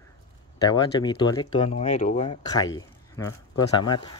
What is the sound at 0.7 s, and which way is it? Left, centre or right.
A man's voice, centre.